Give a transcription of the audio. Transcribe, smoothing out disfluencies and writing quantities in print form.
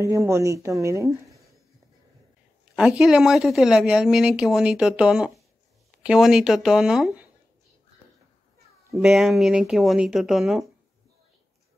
Es bien bonito, miren. Aquí le muestro este labial, miren qué bonito tono. Qué bonito tono. Vean, miren qué bonito tono.